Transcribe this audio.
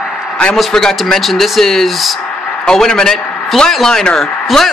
I almost forgot to mention this is... Oh, wait a minute. Flatliner!